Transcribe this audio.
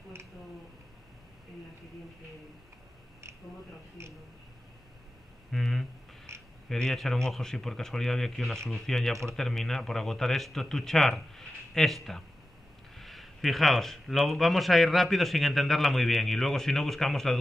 Puesto en la siguiente, como otra opción, vamos. Quería echar un ojo si por casualidad había aquí una solución ya por terminar, por agotar esto. To char, esta. Fijaos, lo vamos a ir rápido sin entenderla muy bien y luego si no buscamos la